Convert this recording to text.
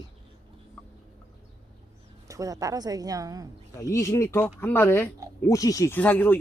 저거 다 따라서 해 그냥. 20m 한 마리에 5cc 주사기로.